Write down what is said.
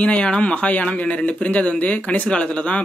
ஹீனயானம், மகாயானம் என ரெண்டு பிரிஞ்சது வந்து கனிஷ்கர் காலத்துல தான்.